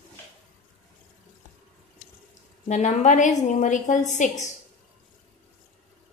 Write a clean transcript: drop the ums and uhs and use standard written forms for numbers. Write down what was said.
The number is numerical 6.